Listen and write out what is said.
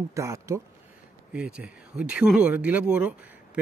Risultato, vedete, di un'ora di lavoro.